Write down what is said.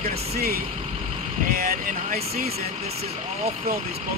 Going to see, and in high season, this is all filled. These boats.